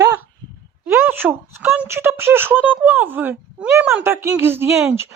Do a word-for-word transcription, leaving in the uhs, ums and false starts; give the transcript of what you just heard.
Jasiu, skąd ci to przyszło do głowy? Nie mam takich zdjęć.